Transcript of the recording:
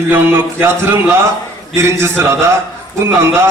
Milyonluk yatırımla birinci sırada. Bundan da